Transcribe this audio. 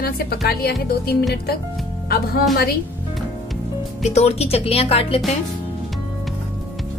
तरह से पका लिया है 2-3 मिनट तक। अब हम हमारी पितौड़ की चकलियां काट लेते हैं।